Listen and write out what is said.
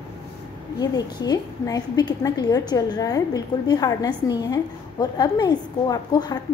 ये देखिए नाइफ़ भी कितना क्लियर चल रहा है, बिल्कुल भी हार्डनेस नहीं है। और अब मैं इसको आपको हाथ